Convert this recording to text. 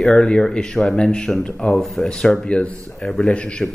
Earlier issue I mentioned of Serbia's relationship.